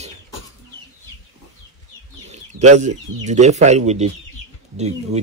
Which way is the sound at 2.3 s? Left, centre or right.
Centre.